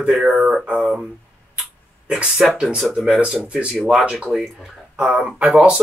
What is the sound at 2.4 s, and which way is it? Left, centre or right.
Speech, centre.